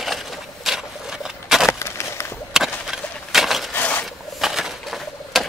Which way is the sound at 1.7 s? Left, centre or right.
Left.